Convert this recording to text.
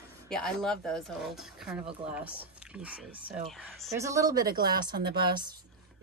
Yeah, I love those old carnival glass pieces. So there's a little bit of glass on the bus.